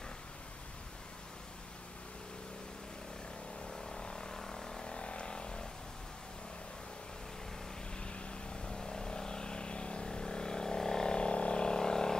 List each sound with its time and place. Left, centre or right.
3.7 s vehicle: centre
8.6 s vehicle: centre